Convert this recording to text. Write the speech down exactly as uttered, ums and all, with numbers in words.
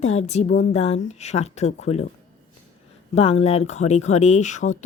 তার জীবনদান সার্থক হলো। বাংলার ঘরে ঘরে শত।